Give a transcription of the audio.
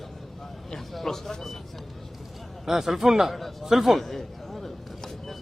Close. செல்போன்னா cellphone.